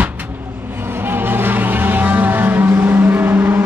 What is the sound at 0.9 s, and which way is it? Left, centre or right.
Vehicle, right.